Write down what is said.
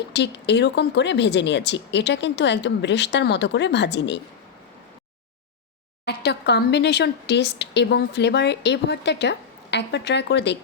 ঠিক এইরকম করে ভেজে নিয়েছি। এটা কিন্তু একদম ব্রেস্তার মতো করে ভাজিনি। একটা কম্বিনেশন টেস্ট এবং ফ্লেভারের এই ভর্তাটা একবার ট্রাই করে।